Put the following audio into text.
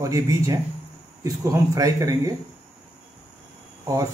और ये बीज हैं, इसको हम फ्राई करेंगे और।